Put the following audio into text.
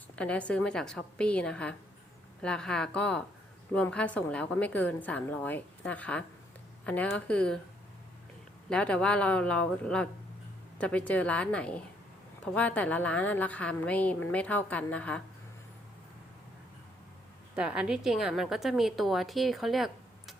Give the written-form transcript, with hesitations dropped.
อันนี้ซื้อมาจาก Shopee นะคะ ราคาก็รวมค่าส่งแล้วก็ไม่เกิน 300 นะคะ อันนี้ก็คือ แล้วแต่ว่าเราจะไปเจอร้านไหน เพราะว่าแต่ละร้านราคามันไม่เท่ากันนะคะ แต่อันที่จริงอ่ะมันก็จะมีตัวที่เขาเรียก